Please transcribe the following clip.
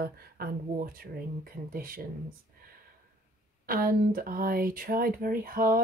And watering conditions. And I tried very hard.